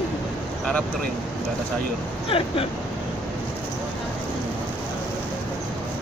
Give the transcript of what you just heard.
Arab kering, nggak ada sayur.